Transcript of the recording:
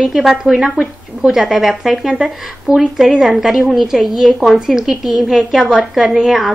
के बाद थोड़ी ना कुछ हो जाता है। वेबसाइट के अंदर पूरी तरह जानकारी होनी चाहिए, कौन सी उनकी टीम है, क्या वर्क कर रहे हैं।